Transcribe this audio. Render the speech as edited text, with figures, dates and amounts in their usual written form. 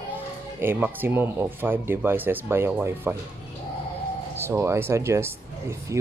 a maximum of 5 devices via Wi-Fi. So I suggest if you